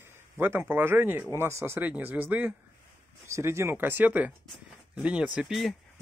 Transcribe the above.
В этом положении у нас со средней звезды в середину кассеты линия цепи.